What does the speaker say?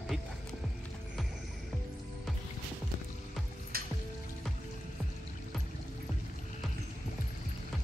Eita.